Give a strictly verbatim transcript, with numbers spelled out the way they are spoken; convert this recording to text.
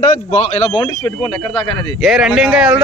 ఇలా బౌండరీస్ పెట్టుకోండి ఎక్కడ దాకా అనేది. ఏ రండి ఇంకా వెళ్దాం.